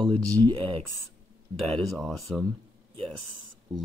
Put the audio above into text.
GX. That is awesome. Yes.